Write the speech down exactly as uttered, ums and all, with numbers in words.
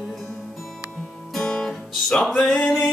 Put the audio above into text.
Something.